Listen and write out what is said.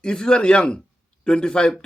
If you are young, 25,